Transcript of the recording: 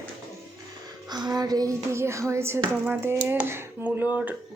আর এই দিকে হয়েছে তোমাদের মূলোর।